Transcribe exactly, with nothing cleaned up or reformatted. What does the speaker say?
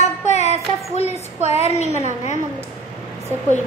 आपको ऐसा full square नहीं बनाना है, मतलब ऐसा कोई।